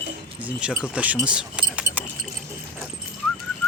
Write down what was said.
Bizim çakıl taşımız.